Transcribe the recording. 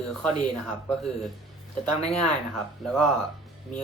ข้อดีนะครับก็คือจะตั้งได้ง่ายนะครับ แล้วก็มี